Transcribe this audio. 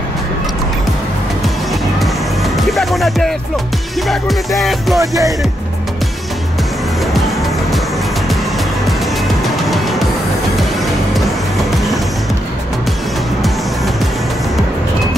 Get back on that dance floor. Get back on the dance floor, Jaden.